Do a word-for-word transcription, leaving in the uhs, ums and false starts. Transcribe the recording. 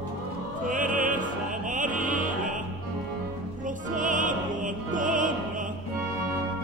Teresa, Maria, Rosario, Antonia.